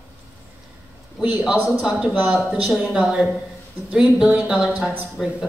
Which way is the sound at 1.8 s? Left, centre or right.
Centre.